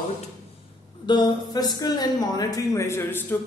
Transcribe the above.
The fiscal and monetary measures to